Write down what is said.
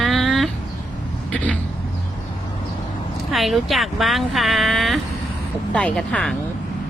ใครรู้จักบ้างคะ ใส่กระถาง